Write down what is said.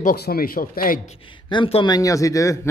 Boxom is ott egy. Nem tudom, mennyi az idő.